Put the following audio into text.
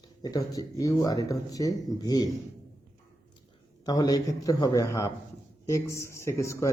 এটা হচ্ছে ইউ আর এটা হচ্ছে ভি। তাহলে এই ক্ষেত্রে হবে half x sec square.